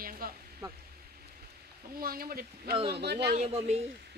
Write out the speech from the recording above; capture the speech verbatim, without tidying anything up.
ยังก็ มัก มะม่วงยังบ่ได้ เออ มะม่วง มะม่วงยังบ่มี